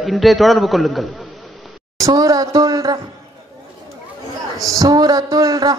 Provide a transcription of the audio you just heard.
இன்றே தொடர்பு கொள்ளுங்கள். சூரத்துல்.